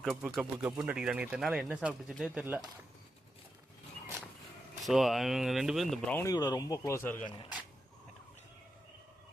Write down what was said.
Cup cup கப்புன்னு அடிக்கிறாங்க. இத்தனை நாள் என்ன சாப்பிட்டுச்சுன்னே தெரில. ஸோ அவங்க ரெண்டு பேரும் இந்த ப்ரௌனி கூட ரொம்ப க்ளோஸாக இருக்காங்க.